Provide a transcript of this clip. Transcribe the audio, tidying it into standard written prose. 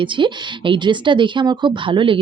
এই ড্রেসটা দেখে আমার খুব ভালো লেগেছে।